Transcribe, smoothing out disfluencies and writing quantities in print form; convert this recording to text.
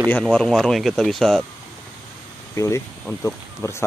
Pilihan warung-warung yang kita bisa pilih untuk bersantap.